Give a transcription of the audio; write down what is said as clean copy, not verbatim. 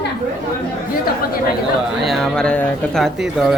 અહીંયા અમારે કથા હતી તો હવે.